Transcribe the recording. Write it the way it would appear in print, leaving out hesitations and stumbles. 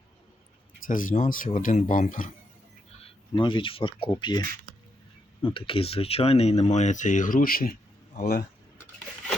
Це з нюансів один бампер. Навіть фаркоп є. Ну, такий звичайний, немає цієї груші, але.